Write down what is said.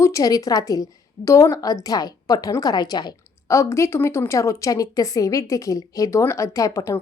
चरित्रातील 2 अध्याय पठण करायचे आहे. अगदी तुम्ही तुमच्या रोजच्या नित्यसेवेत देखील हे 2 अध्याय पठण.